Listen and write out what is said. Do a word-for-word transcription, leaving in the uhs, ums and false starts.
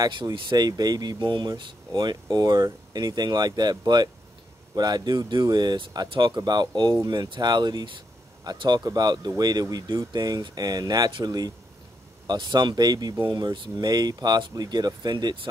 Actually say baby boomers or, or anything like that, but what I do do is I talk about old mentalities. I talk about the way that we do things, and naturally, uh, some baby boomers may possibly get offended.